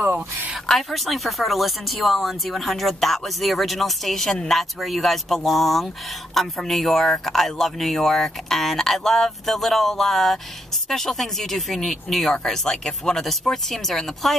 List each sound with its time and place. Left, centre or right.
0.0 s speech: right
0.7 s speech: centre